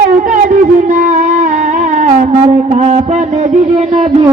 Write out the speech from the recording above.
কাঁদিস না, আমার কাফনে দিছে নবী।